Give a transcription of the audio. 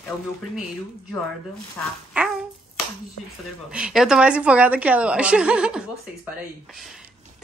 É o meu primeiro Jordan, tá? Ai, gente, tô nervosa. Eu tô mais empolgada que ela, eu acho. Vou abrir aqui com vocês, para aí.